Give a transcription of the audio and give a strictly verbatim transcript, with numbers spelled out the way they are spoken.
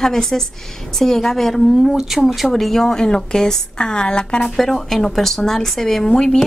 A veces se llega a ver mucho, mucho brillo en lo que es a la cara, pero en lo personal se ve muy bien.